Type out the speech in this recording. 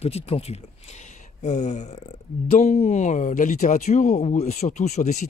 Petites plantules. Dans la littérature, ou surtout sur des sites